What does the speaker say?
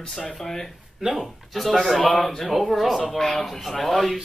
Sci-fi. No, just overall. Overall. Just overall, just sci-fi. Of all you.